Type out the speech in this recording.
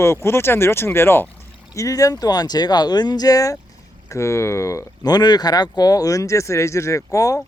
구독자님들 요청대로 1년 동안 제가 언제 그 논을 갈았고 언제 쓰레기를 했고.